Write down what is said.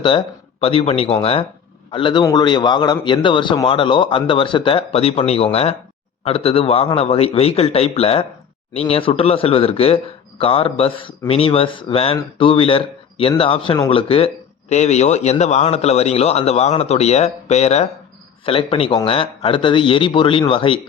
பதிவு பண்ணிக்கோங்க. அல்லது உங்களுடைய வாகனம் எந்த வருஷம் மாடலோ அந்த வருஷத்தை பதிவு பண்ணிக்கோங்க. அடுத்தது வாகன வகை, வெஹிக்கிள் டைப்பில் நீங்கள் சுற்றுலா செல்வதற்கு car, bus, mini bus, van, two wheeler எந்த ஆப்ஷன் உங்களுக்கு தேவையோ, எந்த வாகனத்தில் வரீங்களோ அந்த வாகனத்துடைய பெயரை செலக்ட் பண்ணிக்கோங்க. அடுத்தது எரிபொருளின் வகை.